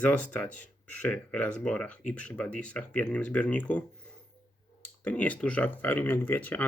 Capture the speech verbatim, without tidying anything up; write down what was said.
Zostać przy rasborach i przy badisach w jednym zbiorniku. To nie jest duże akwarium, jak wiecie,